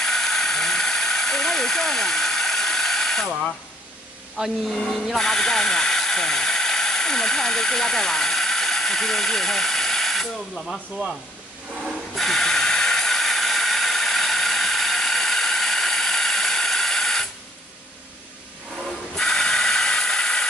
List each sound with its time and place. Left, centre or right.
0.0 s a sound: centre
4.4 s speech: centre
5.0 s speech: centre
11.7 s a sound: centre
12.2 s hiss: centre
18.9 s hiss: centre